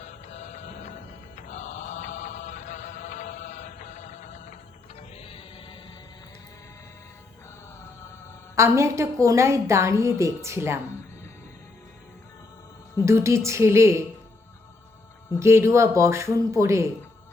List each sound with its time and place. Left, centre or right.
8.5 s a woman's voice: right
13.1 s a woman's voice: right
15.3 s a woman's voice: right